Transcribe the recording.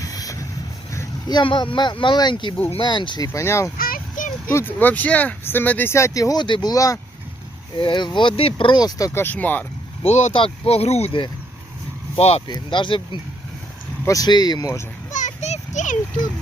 Я маленький був, менший, поняв? А з ким ти? Тут взагалі в 70-ті годи була води просто кошмар. Було так по груди папі, навіть по шиї може. Ти з ким тут?